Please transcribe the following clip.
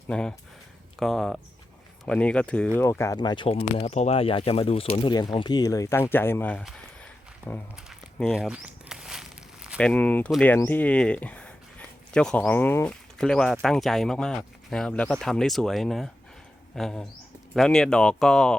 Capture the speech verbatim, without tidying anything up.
นะฮะ ก็ วันนี้ก็ถือโอกาสมาชมนะครับ เพราะว่าอยากจะมาดูสวนทุเรียนของพี่เลยตั้งใจมา อ่า นี่ครับ เป็นทุเรียนที่ เจ้าของเขาเรียกว่าตั้งใจมากๆนะครับ แล้วก็ทำได้สวยนะ อ่าแล้วเนี่ยดอกก็